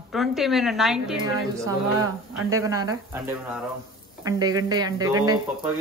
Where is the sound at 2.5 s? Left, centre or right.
Centre.